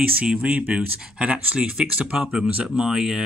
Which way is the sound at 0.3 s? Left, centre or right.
Right.